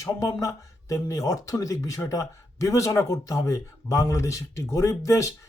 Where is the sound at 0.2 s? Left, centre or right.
Left.